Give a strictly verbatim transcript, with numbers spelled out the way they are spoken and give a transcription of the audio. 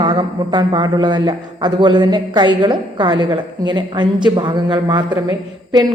ഭാഗം മുട്ടാൻ പാടുള്ളതല്ല. അതുപോലെ തന്നെ കൈകൾ, കാലുകൾ, ഇങ്ങനെ അഞ്ച് ഭാഗങ്ങൾ മാത്രമേ പെൺ.